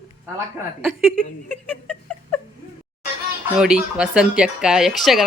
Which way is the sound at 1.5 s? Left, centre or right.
Centre.